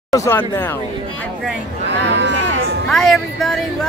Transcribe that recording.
On now. I drank. Hi, everybody.